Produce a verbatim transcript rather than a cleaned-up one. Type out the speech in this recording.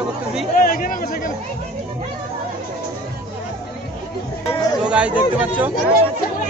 করতেছি। তো গাইস দেখতে পাচ্ছ।